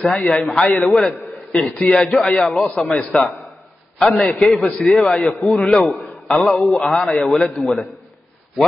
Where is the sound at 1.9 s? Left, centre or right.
Centre.